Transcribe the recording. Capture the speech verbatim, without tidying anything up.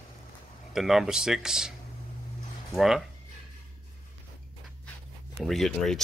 The number six runner. And we're getting ready.